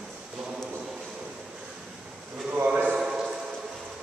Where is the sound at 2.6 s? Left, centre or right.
Right.